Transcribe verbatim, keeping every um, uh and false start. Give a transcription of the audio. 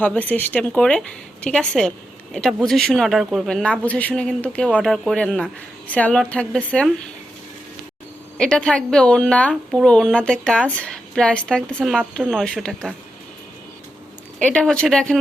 হবে সিস্টেম করে, ঠিক আছে? এটা বুঝে শুনে অর্ডার করবেন, না বুঝে শুনে কিন্তু কেউ অর্ডার করেন না। স্যালোয়ার থাকবে সেম। এটা থাকবে ওড়না, পুরো ওড়নাতে কাজ। প্রাইস থাকতেছে মাত্র নয়শো টাকা। এটা হচ্ছে দেখেন।